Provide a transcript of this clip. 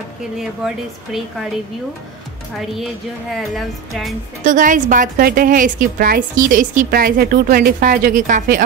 आपके लिए body spray का रिव्यू और ये जो है लव्स ब्रांड से। तो गाइस बात करते हैं इसकी प्राइस की। तो इसकी प्राइस है 225, जो कि काफ़ी।